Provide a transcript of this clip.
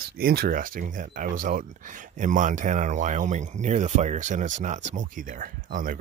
Interesting that I was out in Montana and Wyoming near the fires, and it's not smoky there on the